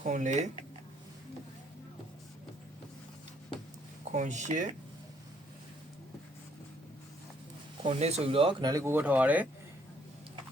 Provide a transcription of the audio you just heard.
ခွန်4ခွန်8ခွန်2ဆိုပြီးတော့ခဏလေးကိုကိုထောက်ရတယ်။